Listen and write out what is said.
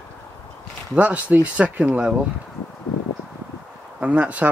That's the second level, and that's how